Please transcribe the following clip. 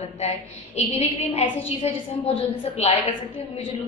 बनता है। एक बीबी क्रीम ऐसी चीज़ है जिसे हम बहुत जल्दी से अप्लाई कर सकते हैं, हमें जो लुक।